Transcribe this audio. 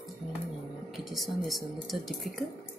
Okay, this one is a little difficult.